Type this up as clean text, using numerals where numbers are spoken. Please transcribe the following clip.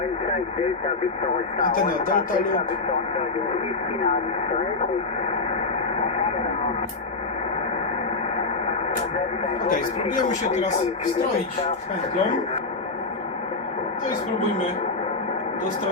Antena Delta Loop. Ok, spróbujemy się teraz wstroić pętlą. No i spróbujmy dostroić.